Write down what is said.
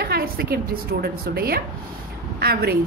Higher secondary ஸ்டூடெண்ட்ஸுடைய average.